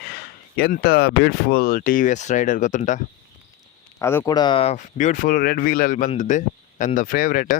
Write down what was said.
ಎಂಥ beautiful TVS rider ಗೊತ್ತುಂಟಾ? ಅದು ಕೂಡ ಬ್ಯೂಟಿಫುಲ್ ರೆಡ್ ವೀಲಲ್ಲಿ ಬಂದದ್ದು, ನನ್ನ ಫೇವ್ರೇಟ್.